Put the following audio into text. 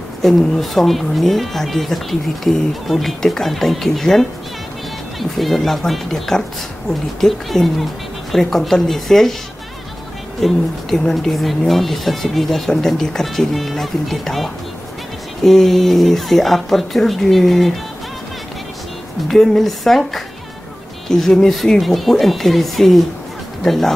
Et nous nous sommes donnés à des activités politiques en tant que jeunes. Nous faisons la vente des cartes politiques et nous fréquentons les sièges et nous tenons des réunions de sensibilisation dans des quartiers de la ville de Tahoua. Et c'est à partir de 2005 que je me suis beaucoup intéressée dans la